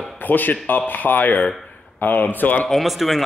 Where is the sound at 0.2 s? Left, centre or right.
Left.